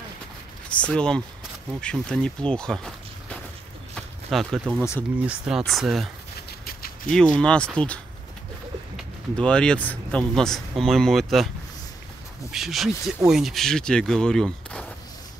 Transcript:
В целом, в общем-то, неплохо. Так, это у нас администрация. И у нас тут дворец. Там у нас, по-моему, это общежитие. Ой, не общежитие, я говорю.